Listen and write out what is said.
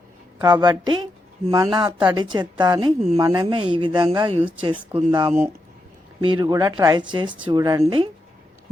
కాబట్టి మన తడి చెత్తని మనమే ఈ విధంగా యూజ్ చేసుకుందాము. మీరు కూడా ట్రై చేసి చూడండి.